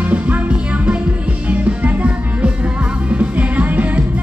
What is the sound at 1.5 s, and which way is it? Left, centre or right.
Music, right.